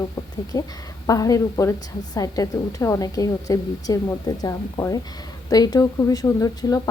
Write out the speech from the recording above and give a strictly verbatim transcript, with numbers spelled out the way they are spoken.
উপর থেকে পাহাড়ের উপরে সাইডটাতে উঠে অনেকেই হচ্ছে বিচের মধ্যে জাম্প করে। তো এটাও খুবই সুন্দর ছিল।